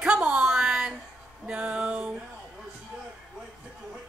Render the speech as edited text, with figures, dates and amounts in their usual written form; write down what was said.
Come on. No.